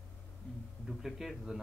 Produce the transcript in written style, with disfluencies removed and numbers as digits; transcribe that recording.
Duplicate the.